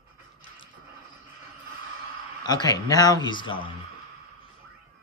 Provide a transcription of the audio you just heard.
Okay, now he's gone.